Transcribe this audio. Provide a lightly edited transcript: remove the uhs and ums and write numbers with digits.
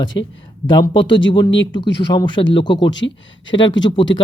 আছে। দাম্পত্য জীবন নিয়ে একটু কিছু সমস্যা লক্ষ্য করছি, সেটার কিছু প্রতিকার।